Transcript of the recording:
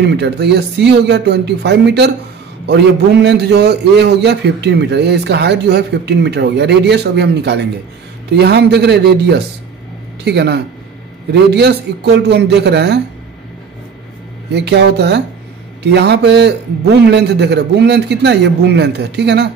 Metre. तो ये सी हो गया 25 मीटर और ये बूम लेंथ जो है ए हो गया 15 मीटर, ये इसका हाइट जो है 15 मीटर हो गया। रेडियस अभी हम निकालेंगे, तो यहाँ हम देख रहे हैं रेडियस, ठीक है ना, radius equal to हम देख रहे हैं ये क्या होता है कि यहाँ पे बूम लेंथ देख रहे हैं, बूम लेंथ कितना है, ये बूम लेंथ है, ठीक है ना।